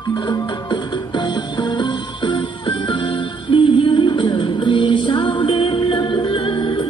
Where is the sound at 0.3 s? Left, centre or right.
Left.